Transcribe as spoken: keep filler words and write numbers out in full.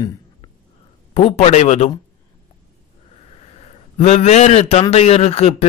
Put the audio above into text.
பூப்படைவதும் வெவ்வேறு தந்தையருக்கு.